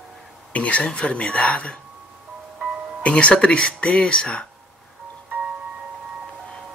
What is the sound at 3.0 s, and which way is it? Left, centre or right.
Speech, left.